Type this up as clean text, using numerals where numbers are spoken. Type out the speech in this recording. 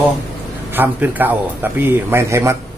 Hampir KO, tapi main hemat.